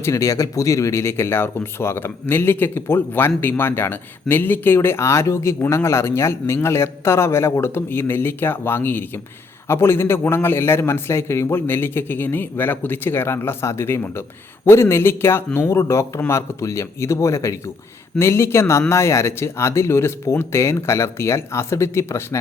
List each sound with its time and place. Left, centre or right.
0.0 s a man's voice: left